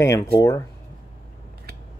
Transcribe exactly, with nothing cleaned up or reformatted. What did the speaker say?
Panpour.